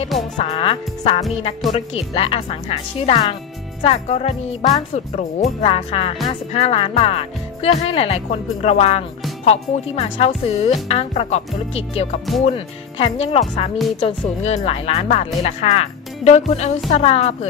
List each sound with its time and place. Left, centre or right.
0.4 s speech: left